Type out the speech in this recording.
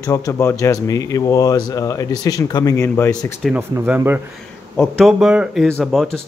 Talked about Jasmy. It was a decision coming in by 16th of November. October is about to